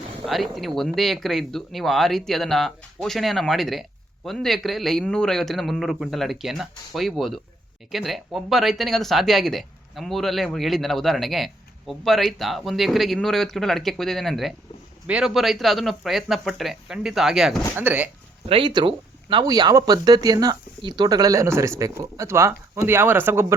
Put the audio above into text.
ಆ ರೀತಿ ನೀವು ಒಂದೇ ಎಕರೆ ಇದ್ದು ನೀವು ಆ ರೀತಿ ಅದನ್ನು ಪೋಷಣೆಯನ್ನು ಮಾಡಿದರೆ ಒಂದು ಎಕರೆಯಲ್ಲಿ 250ರಿಂದ 300 ಕ್ವಿಂಟಲ್ ಅಡಿಕೆಯನ್ನು ಕೊಯ್ಬೋದು. ಏಕೆಂದರೆ ಒಬ್ಬ ರೈತನಿಗೆ ಅದು ಸಾಧ್ಯ ಆಗಿದೆ. ನಮ್ಮೂರಲ್ಲೇ ಹೇಳಿದ್ನಲ್ಲ ಉದಾಹರಣೆಗೆ, ಒಬ್ಬ ರೈತ ಒಂದು ಎಕರೆಗೆ 250 ಕ್ವಿಂಟಲ್ ಅಡಿಕೆ ಕೊಯ್ದಿದ್ದಾನೆ ಅಂದರೆ ಬೇರೊಬ್ಬ ರೈತರು ಅದನ್ನು ಪ್ರಯತ್ನ ಪಟ್ಟರೆ ಖಂಡಿತ ಆಗೇ ಆಗುತ್ತೆ. ಅಂದರೆ ರೈತರು ನಾವು ಯಾವ ಪದ್ಧತಿಯನ್ನು ಈ ತೋಟಗಳಲ್ಲಿ ಅನುಸರಿಸಬೇಕು ಅಥವಾ ಒಂದು ಯಾವ ರಸಗೊಬ್ಬರ.